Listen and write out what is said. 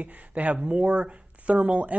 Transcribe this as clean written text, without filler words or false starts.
They have more thermal